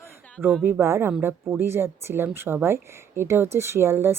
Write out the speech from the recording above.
রবিবার আমরা পুরী যাচ্ছিলাম সবাই। এটা হচ্ছে শিয়ালদা।